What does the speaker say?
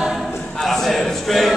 I said it straight.